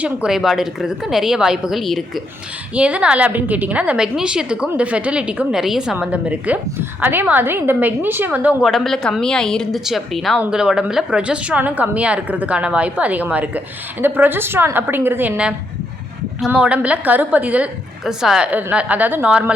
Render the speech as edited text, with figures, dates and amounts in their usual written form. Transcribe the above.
குறைபாடு இருக்கிறதுக்கு நிறைய வாய்ப்புகள் இருக்குது. எதனால் அப்படின்னு கேட்டிங்கன்னா, இந்த மெக்னீஷியத்துக்கும் இந்த ஃபெர்டிலிட்டிக்கும் நிறைய சம்மந்தம் இருக்குது. அதே மாதிரி இந்த மெக்னீஷியம் வந்து உங்கள் உடம்புல கம்மியாக இருந்துச்சு அப்படின்னா உங்கள் உடம்புல ப்ரொஜெஸ்ட்ரானும் கம்மியாக இருக்கிறதுக்கான வாய்ப்பு அதிகமாக இருக்குது. இந்த ப்ரொஜெஸ்ட்ரான் அப்படிங்கிறது என்ன? நம்ம உடம்புல கருப்பதிதல் அதாவது நார்மல்.